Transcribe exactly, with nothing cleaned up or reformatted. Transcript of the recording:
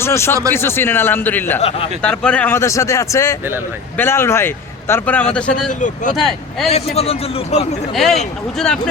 সবকিছু চিনেন আলহামদুলিল্লাহ। তারপরে আমাদের সাথে আছে বেলাল ভাই। বেলাল ভাই। তারপরে আমাদের সাথে কোথায়? এই এই হুজুর আপনি।